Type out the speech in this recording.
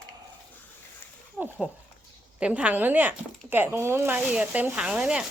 โอ้โห เต็มถังแล้วเนี่ย แกะตรงนู้นมาอีกอะเต็มถังแล้วเนี่ย